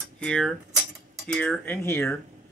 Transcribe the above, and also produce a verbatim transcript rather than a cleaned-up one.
here, here, and here.